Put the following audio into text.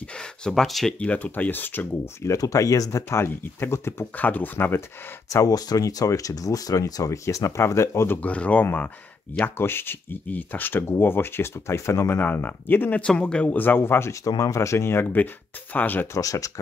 Zobaczcie, ile tutaj jest szczegółów, ile tutaj jest detali i tego typu kadrów, nawet całostronicowych czy dwustronicowych, jest naprawdę od groma. Jakość i ta szczegółowość jest tutaj fenomenalna. Jedyne, co mogę zauważyć, to mam wrażenie, jakby twarze troszeczkę